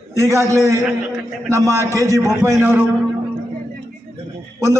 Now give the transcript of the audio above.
ಈಗಾಗಲೇ ನಮ್ಮ KG ಬೋಪಯ್ಯನವರು ಒಂದು.